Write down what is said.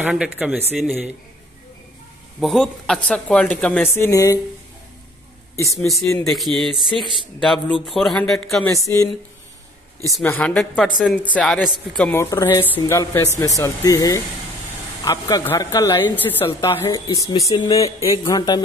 100 का मशीन है, बहुत अच्छा क्वालिटी का मशीन है। इस मशीन देखिए 6W400 का मशीन, इसमें 100% 4 HP का मोटर है, सिंगल फेस में चलती है, आपका घर का लाइन से चलता है। इस मशीन में एक घंटा में।